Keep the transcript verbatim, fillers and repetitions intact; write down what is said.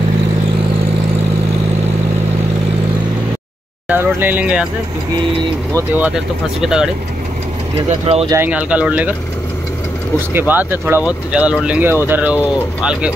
ज़्यादा लोड नहीं लेंगे यहाँ से क्योंकि बहुत वहाँ तो फंस चुका था गाड़ी। इधर थोड़ा वो जाएंगे हल्का लोड लेकर, उसके बाद थोड़ा बहुत ज़्यादा लोड लेंगे उधर वो हल्के।